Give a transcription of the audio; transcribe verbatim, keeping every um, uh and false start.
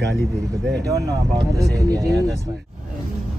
गाली दे रही पता है। We don't know about this area. Yeah, that's why.